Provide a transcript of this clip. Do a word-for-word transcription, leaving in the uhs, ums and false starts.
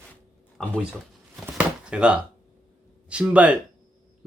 안 보이죠? 제가 신발.